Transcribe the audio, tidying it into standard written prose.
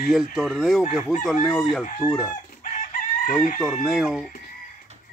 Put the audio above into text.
Y el torneo, que fue un torneo de altura, fue un torneo.